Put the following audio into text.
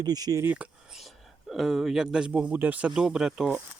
Слідуючий рік, як дасть Бог, буде все добре, то.